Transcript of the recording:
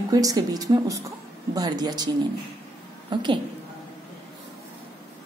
Liquids के बीच में उसको भर दिया चीनी ने। ओके।